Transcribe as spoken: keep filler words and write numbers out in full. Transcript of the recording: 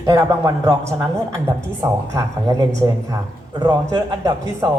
ได้รับรางวัลรองชนะเลิศอันดับที่ สอง ค่ะ ขออนุญาตเรียนเชิญค่ะ รองชนะอันดับที่